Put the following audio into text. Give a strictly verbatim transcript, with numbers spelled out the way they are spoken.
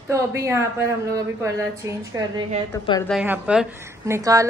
तो अभी यहाँ पर हम लोग अभी पर्दा चेंज कर रहे हैं, तो पर्दा यहाँ पर निकाला।